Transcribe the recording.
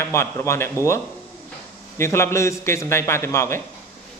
បថរបស់អ្នកបួសយើងធ្លាប់ឮគេសម្ដែងបាតិមោក្ខទេ?